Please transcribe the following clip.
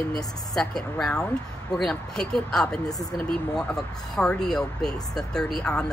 In this second round, we're gonna pick it up, and this is gonna be more of a cardio base, the 30 on, the